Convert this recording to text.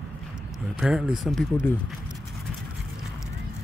But apparently some people do.